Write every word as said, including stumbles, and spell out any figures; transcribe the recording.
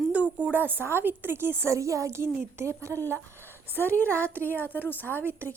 ಅಂದು ಕೂಡ ಸಾವಿತ್ರಿಗೆ ಸರಿಯಾಗಿ ನಿದ್ದೆ ಬರಲ್ಲ. ಸರಿ ರಾತ್ರಿ ಆದರೂ ಸಾವಿತ್ರಿಗೆ.